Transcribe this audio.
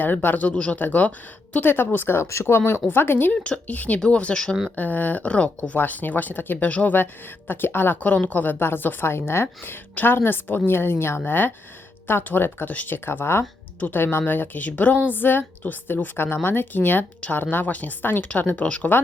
Bardzo dużo tego. Tutaj ta bluzka przykuła moją uwagę. Nie wiem, czy ich nie było w zeszłym roku właśnie. Właśnie takie beżowe, takie ala koronkowe, bardzo fajne. Czarne spodnie lniane. Ta torebka dość ciekawa. Tutaj mamy jakieś brązy, tu stylówka na manekinie, czarna, właśnie stanik czarny prążkowany.